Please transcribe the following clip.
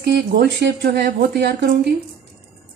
की गोल शेप जो है वो तैयार करूंगी।